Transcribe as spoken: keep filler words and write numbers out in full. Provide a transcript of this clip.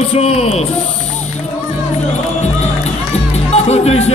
Patricia.